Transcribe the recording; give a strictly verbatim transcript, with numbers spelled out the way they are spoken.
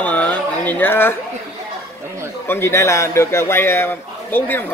Mà nhìn nhá. Con vịt đây là được quay bốn tiếng đồng hồ.